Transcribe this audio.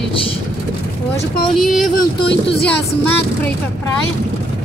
Gente, hoje o Paulinho levantou entusiasmado para ir pra praia.